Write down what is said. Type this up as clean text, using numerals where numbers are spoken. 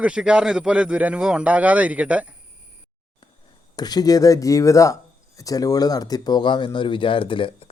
കൃഷിക്കാരന് ഇതുപോലെ ഒരു ദുരനുഭവം ഉണ്ടാകാതെ ഇരിക്കട്ടെ. കൃഷി ചെയ്ത് ജീവിത ചെലവുകൾ നടത്തിപ്പോകാം എന്നൊരു വിചാരത്തിൽ.